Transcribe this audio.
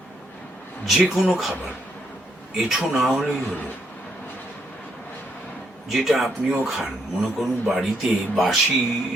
যে কোনো খাবার এঁঠো না হলেই হলো, যেটা আপনিও খান। মনে করুন বাড়িতে বাসি